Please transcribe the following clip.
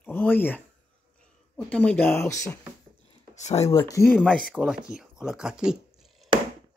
Olha o tamanho da alça. Saiu aqui, mas cola aqui. Vou colocar aqui.